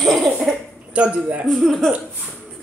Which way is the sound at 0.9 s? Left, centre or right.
Centre.